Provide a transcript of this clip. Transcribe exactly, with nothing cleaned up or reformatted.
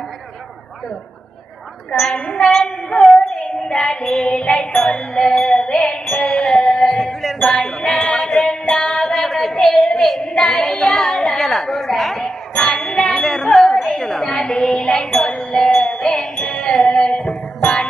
கண்ணன் புரிந்த லீலை சொல்லுவேன். வண்ண பிருந்தாவனத்தில் விந்தையாளவுடனே கண்ணன் புரிந்த லீலை சொல்லுவேன்.